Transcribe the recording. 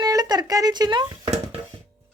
ಹೇಳು ತರಕಾರಿ ಚಿನ್ನು.